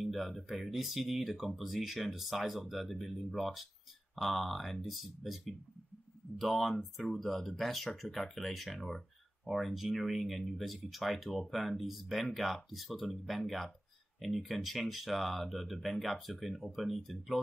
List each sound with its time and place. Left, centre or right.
0.0 s speech: centre